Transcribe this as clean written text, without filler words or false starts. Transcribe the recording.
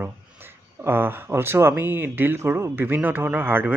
Also আমি ডিল কৰোঁ বিভিন্ন ধৰণৰ হাৰ্ডৱেৰ।